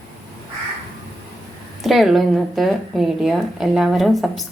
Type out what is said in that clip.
ഇത്രയേ ഉള്ളൂ ഇന്നത്തെ വീഡിയോ. എല്ലാവരും.